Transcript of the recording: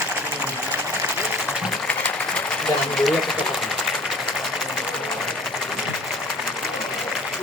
De la majoria que està.